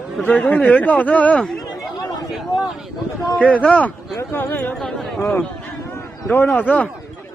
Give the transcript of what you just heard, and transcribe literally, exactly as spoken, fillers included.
这公里搞啥呀？给啥？嗯，rồi nó sao?